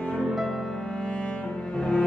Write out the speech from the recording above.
(no speech)